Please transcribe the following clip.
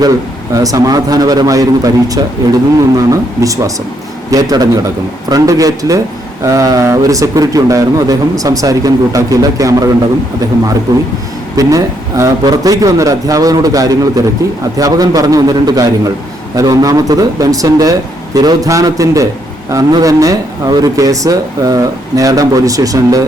സമാധാനപരമായിരുന്നു പരീക്ഷ എഴുതുന്നു എന്നാണ് വിശ്വാസം. ഗേറ്റ് അടഞ്ഞു കിടക്കുന്നു. ഫ്രണ്ട് ഗേറ്റിൽ ഒരു സെക്യൂരിറ്റി ഉണ്ടായിരുന്നു. അദ്ദേഹം സംസാരിക്കാൻ കൂട്ടാക്കിയില്ല. ക്യാമറ കണ്ടതും അദ്ദേഹം മാറിപ്പോയി. പിന്നെ പുറത്തേക്ക് വന്നൊരു അധ്യാപകനോട് കാര്യങ്ങൾ തിരക്കി. അധ്യാപകൻ പറഞ്ഞു ഒന്ന് രണ്ട് കാര്യങ്ങൾ. അതിൽ ഒന്നാമത്തത്, ബെൻസന്റെ തിരോധാനത്തിന്റെ അന്ന് തന്നെ ഒരു കേസ് നേരഡം പോലീസ് സ്റ്റേഷനിൽ.